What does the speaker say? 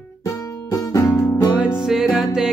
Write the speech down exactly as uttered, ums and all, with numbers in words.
Pode ser até.